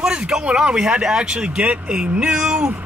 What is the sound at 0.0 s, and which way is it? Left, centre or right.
Speech, centre.